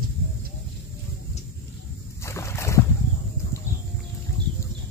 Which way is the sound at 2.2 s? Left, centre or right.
Centre.